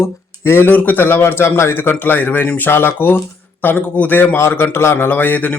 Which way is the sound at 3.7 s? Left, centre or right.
Left.